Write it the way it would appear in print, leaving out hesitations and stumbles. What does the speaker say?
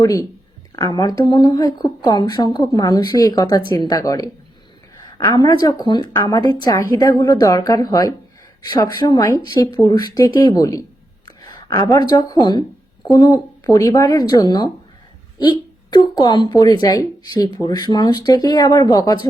করি? আমার তো মনে হয় খুব কম সংখ্যক মানুষই এই কথা চিন্তা করে। আমরা যখন আমাদের চাহিদাগুলো দরকার হয় সবসময় সেই পুরুষটাকেই বলি, আবার যখন কোনো পরিবারের জন্য একটু কম পড়ে যায় সেই পুরুষ মানুষটাকেই আবার বকাঝকা।